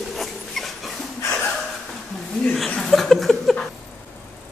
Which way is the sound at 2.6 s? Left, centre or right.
Centre.